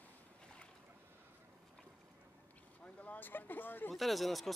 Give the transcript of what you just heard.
Mind the line, mind the line. Well, that is in. Let's go.